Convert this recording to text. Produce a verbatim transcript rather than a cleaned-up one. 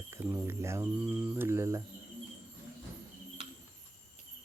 ഒന്നുമില്ല, ഒന്നുമില്ലല്ലോ.